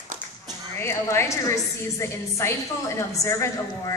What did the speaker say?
All right, Elijah receives the Insightful and Observant Award.